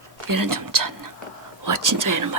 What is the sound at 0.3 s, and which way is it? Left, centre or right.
Speech, right.